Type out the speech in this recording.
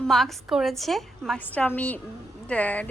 Mask করেছে, মাস্কটা আমি।